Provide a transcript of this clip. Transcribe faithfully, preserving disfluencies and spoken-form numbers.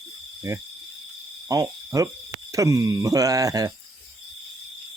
เอ๊ะ เอาฮึบทึม.